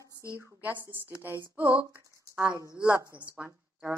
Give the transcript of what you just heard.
Let's see who guesses today's book. I love this one. There are